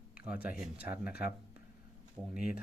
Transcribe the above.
ก็จะเห็นชัดนะครับ องค์นี้